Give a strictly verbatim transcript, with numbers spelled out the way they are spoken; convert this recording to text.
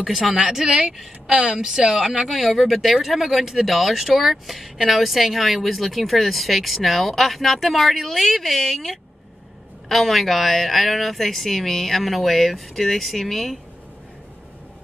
Focus on that today. Um, so I'm not going over, but they were talking about going to the dollar store, and I was saying how I was looking for this fake snow. Uh, not them already leaving. Oh my god. I don't know if they see me. I'm gonna wave. Do they see me?